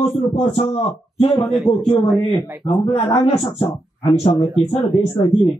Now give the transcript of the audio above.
सोच्नुपर्छ। त्यो भनेको के हो भने हामीलाई लाग्न सक्छ हामीसँग के छ र देशलाई दिने।